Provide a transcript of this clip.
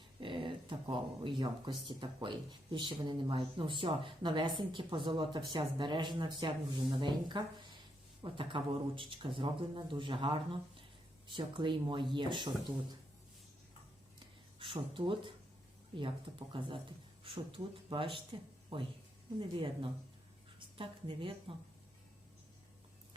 Такої ємкості такої. Більше вони не мають. Ну, все новесеньке, позолота вся збережена, вся дуже новенька. Отака ручечка зроблена, дуже гарно. Все клеймо є, що тут. Що тут? Як то показати? Що тут, бачите? Ой, ну не видно. Щось так не видно.